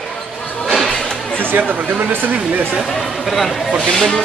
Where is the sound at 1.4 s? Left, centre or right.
Right.